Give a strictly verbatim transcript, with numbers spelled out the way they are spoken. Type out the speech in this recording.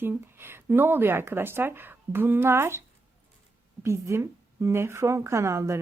Ne oluyor arkadaşlar? Bunlar bizim nefron kanalları.